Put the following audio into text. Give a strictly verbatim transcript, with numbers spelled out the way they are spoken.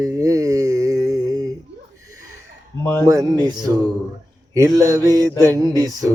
ಮನ್ನಿಸು ಇಲ್ಲವೇ ದಂಡಿಸು.